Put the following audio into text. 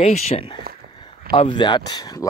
Of that.